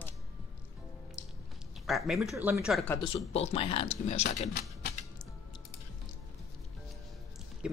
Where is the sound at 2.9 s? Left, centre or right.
Left.